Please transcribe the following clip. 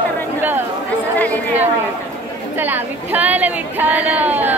रंग असं झालेलं आहे. चला, विठ्ठल विठ्ठल.